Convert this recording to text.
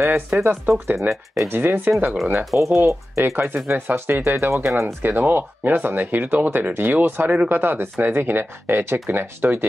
ステータス特典ね、事前選択のね、方法を解説ね、させていただいたわけなんですけれども、皆さんね、ヒルトンホテル利用される方はですね、ぜひね、チェックね、しといて。